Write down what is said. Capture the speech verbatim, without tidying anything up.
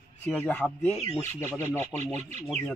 সিরাজের হাত দিয়ে মুর্শিদাবাদের নকল মদিনা।